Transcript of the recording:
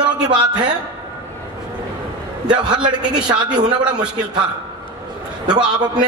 दिनों की बात है जब हर लड़के की शादी होना बड़ा मुश्किल था। देखो, आप अपने